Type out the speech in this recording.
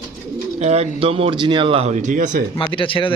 একদম অরিজিনাল লাহোরি, ঠিক আছে? মাদিটা ছেড়ে।